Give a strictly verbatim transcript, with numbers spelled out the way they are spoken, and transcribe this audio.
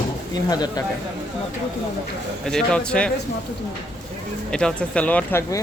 তিন হাজার টাকা। মাত্র তিন হাজার টাকা। এই যে এটা হচ্ছে মাত্র তিন হাজার। এটা হচ্ছে সালোয়ার থাকবে।